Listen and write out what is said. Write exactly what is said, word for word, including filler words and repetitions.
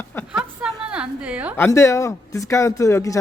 Half 사면 안 돼요? 안 돼요. Discount 여기.